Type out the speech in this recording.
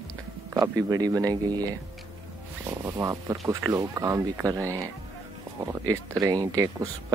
काफ़ी बड़ी बनाई गई है और वहाँ पर कुछ लोग काम भी कर रहे हैं और इस तरह ईंटें कुछ।